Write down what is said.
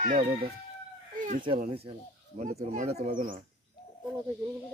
না দাদা, নিচে এলো, নিচে এলো, মাঠে তোলো, মাঠে তোলা না।